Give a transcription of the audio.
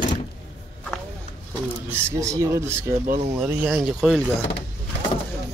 Diskasi yevro diska, balonlari yangi qo'yilgan.